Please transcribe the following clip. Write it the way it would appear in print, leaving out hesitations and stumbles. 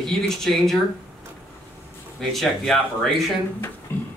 Heat exchanger, may check the operation.